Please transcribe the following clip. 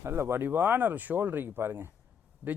நல்ல வடிவான ஒரு ஷோல்டருக்கு பாருங்க.